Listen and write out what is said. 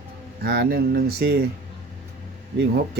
51 14 วิ่ง 6